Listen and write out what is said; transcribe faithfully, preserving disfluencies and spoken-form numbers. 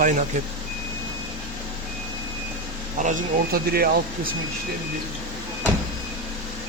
Kaynak hep. Aracın orta direği alt kısmı işlemli.